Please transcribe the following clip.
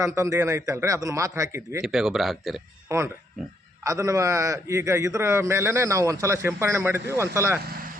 ಅಂತಂದು ಏನೈತಲ್ರಿ, ಅದನ್ನ ಮಾತ್ರ ಹಾಕಿದ್ವಿ. ತಿಪ್ಪೆ ಗೊಬ್ಬರ ಹಾಕ್ತೀರಿ? ಹ್ಞೂ ರೀ. ಅದನ್ನು ಈಗ ಇದ್ರ ಮೇಲೇ ನಾವು ಒಂದ್ಸಲ ಸಿಂಪರಣೆ ಮಾಡಿದ್ವಿ, ಒಂದ್ಸಲ.